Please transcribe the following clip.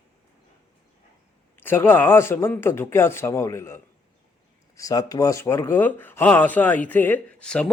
सगळा आसमंत धुक्यात सामावलेलं. सातवा स्वर्ग हा असा इथे.